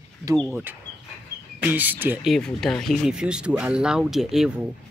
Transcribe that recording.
Do what? Peace their evil down. He refused to allow their evil.